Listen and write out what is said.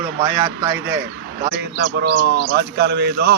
ಮಾಯ ಆಗ್ತಾ ಇದೆ. ಗಾಳಿಯಿಂದ ಬರೋ ರಾಜಕಾಲುವೆ ಇದು.